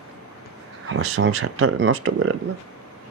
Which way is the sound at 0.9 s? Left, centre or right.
Right.